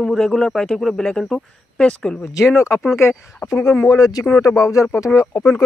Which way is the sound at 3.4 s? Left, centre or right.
Left.